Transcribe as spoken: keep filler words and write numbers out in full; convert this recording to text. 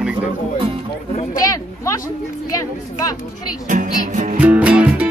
Jedan, može? Jedan, dva, tri i...